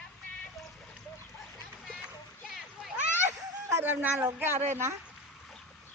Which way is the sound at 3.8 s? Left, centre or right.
Right.